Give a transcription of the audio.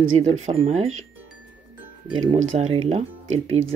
نزيدو الفرماج ديال الموتزاريلا ديال البيتزا.